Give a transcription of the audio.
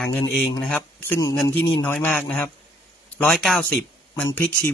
เงินเองนะครับ ซึ่งเงินที่นี่น้อยมากนะครับ190มันพลิกชี